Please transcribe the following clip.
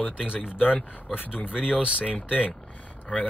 The things that you've done, or if you're doing videos, same thing. All right.